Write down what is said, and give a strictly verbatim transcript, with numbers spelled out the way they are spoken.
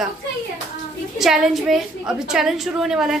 Challenge में। अभी challenge शुरू होने वाला है।